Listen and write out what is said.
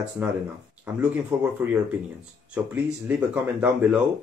That's not enough. I'm looking forward for your opinions, so please leave a comment down below.